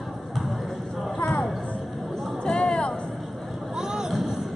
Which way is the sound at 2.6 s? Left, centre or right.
Left.